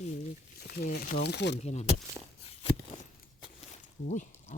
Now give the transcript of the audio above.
แค่สองคนแค่นั้นแหละ อุ้ย